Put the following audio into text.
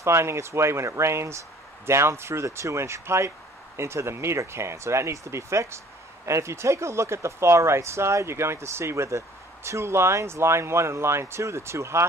Finding its way when it rains down through the 2-inch pipe into the meter can. So that needs to be fixed. And if you take a look at the far right side, you're going to see where the two lines, line 1 and line 2, the two hot